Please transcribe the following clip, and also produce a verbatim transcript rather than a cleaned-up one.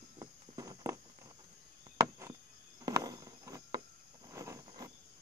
(no speech)